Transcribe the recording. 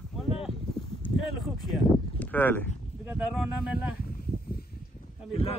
والله خیلی خوب شیه. خیلی. دیگه در راه نمیله.